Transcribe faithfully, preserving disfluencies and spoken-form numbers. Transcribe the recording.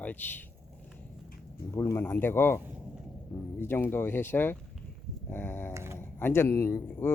옳지. 물면 안 되고, 음, 이 정도 해서 어, 안전.